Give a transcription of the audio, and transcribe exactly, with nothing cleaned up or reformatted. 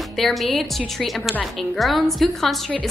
They are made to treat and prevent ingrowns. Cuca concentrate is